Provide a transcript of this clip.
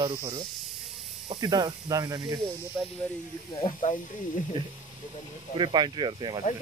रुखहरू कति दामी दामी के। नेपालीमा र इङ्ग्लिसमा पाइन ट्री, पुरै पाइन ट्रीहरू छ यहाँ माथि।